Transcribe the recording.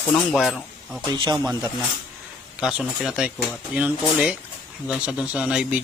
Ko ng wire, okay siya, umandar na. Kaso nung pinatay ko at inon ko uli hanggang sa doon sa.